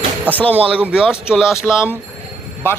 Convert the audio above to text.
আসসালামু আলাইকুম ভিউয়ার্স, চলে আসলাম।